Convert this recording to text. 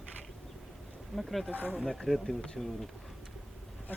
Накрити цього. Накрити оцю руку.